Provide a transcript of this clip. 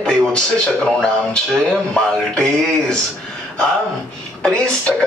તે ઉત્સેચકનું નામ છે માલ્ટેઝ. આમ 30%